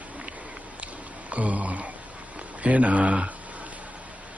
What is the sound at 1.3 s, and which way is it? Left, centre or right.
Speech, right.